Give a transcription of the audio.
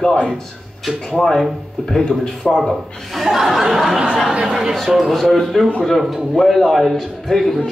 Guides to climb the pilgrimage for them. So it was a lucrative, well-oiled pilgrimage.